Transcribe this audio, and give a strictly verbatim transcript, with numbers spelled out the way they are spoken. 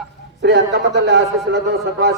శ్రీ అంకమ్మ తల్లి ఆశీస్సులతో సుభాష్.